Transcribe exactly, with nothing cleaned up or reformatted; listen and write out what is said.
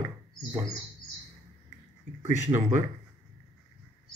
One, equation number.